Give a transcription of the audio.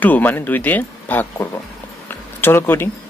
2 মানে 2 দিয়ে ভাগ করব। চলো করি।